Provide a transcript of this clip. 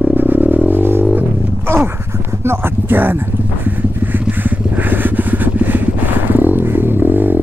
Oh, not again.